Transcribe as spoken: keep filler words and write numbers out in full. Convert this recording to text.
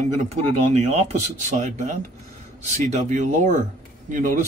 I'm going to put it on the opposite sideband, C W lower. You notice